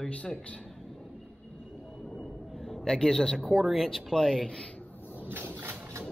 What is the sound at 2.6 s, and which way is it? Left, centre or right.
A man's voice, centre.